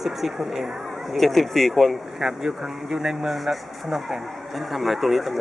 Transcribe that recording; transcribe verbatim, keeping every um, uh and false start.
สิบสี่คนเอง เจ็ดสิบสี่คน ครับอยู่ข้างอยู่ในเมืองพนมเปญ ท่านทำอะไรตรงนี้ทำ